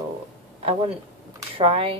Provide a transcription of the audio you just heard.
I wouldn't try.